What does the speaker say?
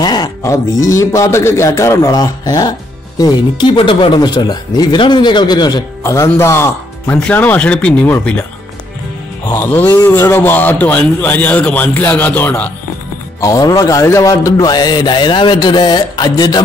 ആ നീ ഈ പാട്ടൊക്കെ കേൾക്കാറുണ്ടോടാ? എനിക്ക് ഈ പാട്ടൊന്നും ഇഷ്ടമല്ല. നീ ഇവരാണ് നിന്റെ ആൾക്കാർ. പക്ഷേ അതെന്താ മനസ്സിലാണ് ഭാഷയുടെ പിന്നെയും കുഴപ്പമില്ല. അത് നീ ഇവരുടെ പാട്ട് മര്യാദക്ക് മനസ്സിലാക്കാത്തോണ്ടാ. അവരുടെ കഴിഞ്ഞ പാട്ടിന് ഡൈനാമൈറ്റിന് 550.